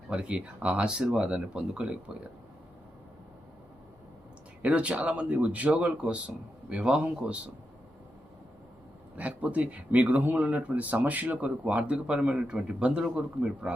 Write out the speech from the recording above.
వారికి ఆ ఆశీర్వాదాన్ని పొందుకోలేకపోయారు. ఈరోజు చాలామంది ఉద్యోగాల కోసం, వివాహం కోసం, లేకపోతే మీ గృహంలో ఉన్నటువంటి సమస్యల కొరకు, ఆర్థికపరమైనటువంటి ఇబ్బందుల కొరకు మీరు.